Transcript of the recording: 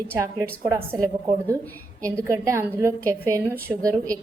Chocolates కూడా అస్సలు ఇవ్వకూడదు. ఎందుకంటే అందులో కెఫేను, షుగరు.